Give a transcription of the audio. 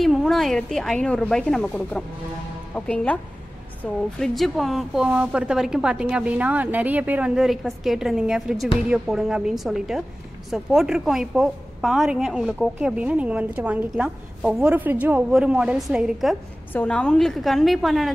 3500 ரூபாய்க்கு நம்ம கொடுக்குறோம். ஓகேங்களா? ஸோ ஃப்ரிட்ஜு பொறுத்த வரைக்கும் பார்த்தீங்க அப்படின்னா நிறைய பேர் வந்து ரிக்வஸ்ட் கேட்டிருந்தீங்க, ஃப்ரிட்ஜு வீடியோ போடுங்க அப்படின்னு சொல்லிட்டு. ஸோ போட்டிருக்கோம். இப்போது பாருங்கள், உங்களுக்கு ஓகே அப்படின்னா நீங்கள் வந்துட்டு வாங்கிக்கலாம். ஒவ்வொரு ஃப்ரிட்ஜும் ஒவ்வொரு மாடல்ஸில் இருக்குது. ஸோ நான் உங்களுக்கு கன்வே பண்ண.